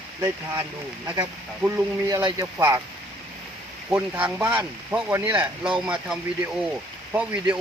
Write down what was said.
ได้ทานดูนะครับ คุณลุงมีอะไรจะฝาก คนทางบ้าน เพราะวันนี้แหละเรามาทำวิดีโอ เพราะวิดีโอ